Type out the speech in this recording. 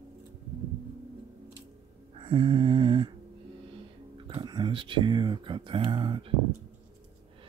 I've got those two. I've got that.